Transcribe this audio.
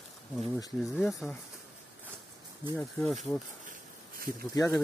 Вот вышли из леса. И открылось вот какие-то тут ягоды.